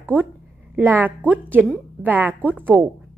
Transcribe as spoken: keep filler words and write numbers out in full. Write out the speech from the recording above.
Cút là cút chính và cút phụ.